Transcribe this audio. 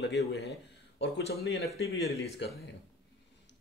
लगे हुए हैं और कुछ अपनी NFT भी ये रिलीज़ कर रहे हैं।